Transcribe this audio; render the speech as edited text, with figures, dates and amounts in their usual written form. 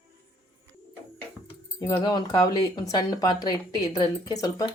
ಇವಾಗ ಒಂದು ಕಾವಲಿ, ಒಂದು ಸಣ್ಣ ಪಾತ್ರೆ ಇಟ್ಟು ಇದರಲ್ಲಿಕ್ಕೆ ಸ್ವಲ್ಪ.